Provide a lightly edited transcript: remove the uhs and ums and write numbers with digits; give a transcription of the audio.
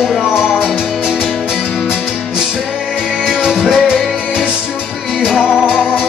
On. This ain't a place to be hard.